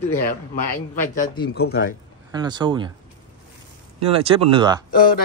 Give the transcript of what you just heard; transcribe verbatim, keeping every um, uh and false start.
Tự héo mà anh vạch ra tìm không thấy. Hay là sâu nhỉ? Nhưng lại chết một nửa. Ờ.